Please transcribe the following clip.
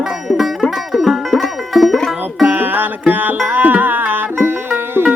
ও প্রাণ কালা রে।